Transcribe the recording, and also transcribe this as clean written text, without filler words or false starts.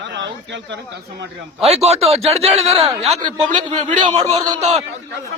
ಅವ್ರು ಕೇಳ್ತಾರೆ, ಕೆಲಸ ಮಾಡ್ರಿ ಅಂತ. High court judge ಹೇಳಿದಾರೆ, ಯಾಕ್ರಿ ಪಬ್ಲಿಕ್ ವಿಡಿಯೋ ಮಾಡಬಾರ್ದು ಅಂತ.